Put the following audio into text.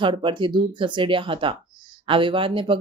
સ્થળ પરથી દૂર ખસેડ્યા હતા. આ વિવાદને પગલે.